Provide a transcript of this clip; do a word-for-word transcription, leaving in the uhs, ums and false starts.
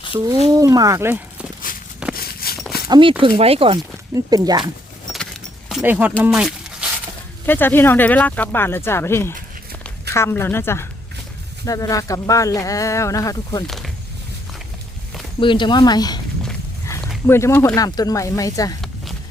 สูงมากเลย เอามีดผึ่งไว้ก่อน มันเป็นอย่าง ได้ฮอตน้ำไหมแค่จ้าพี่น้องได้เวลากลับบ้านแล้วจ้าไปที่นี่ค่ำแล้วนะจ๊ะได้เวลากลับบ้านแล้วนะคะ ทุกคน มื่นจะว่าไหมมื่นจะมาหดน้ำต้นใหม่ไหมจ้ะ